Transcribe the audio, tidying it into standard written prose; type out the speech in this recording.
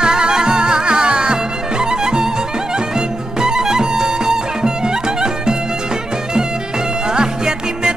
Αχ, γιατί με